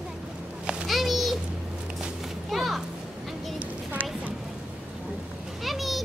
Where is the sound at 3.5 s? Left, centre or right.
Right.